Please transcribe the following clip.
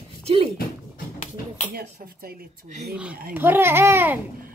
Chili. Ia, faafetai i le Atua i lenei meaai. Put it in.